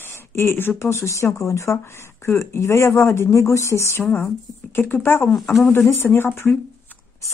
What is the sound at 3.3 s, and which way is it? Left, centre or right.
Speech, left.